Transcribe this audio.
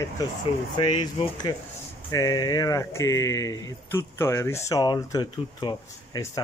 Su Facebook era che tutto è risolto e tutto è stato.